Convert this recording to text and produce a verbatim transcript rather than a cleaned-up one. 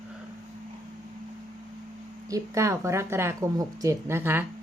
ยี่สิบเก้า กรกฎาคม หกเจ็ด นะคะ